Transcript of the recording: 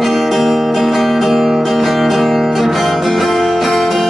(no speech)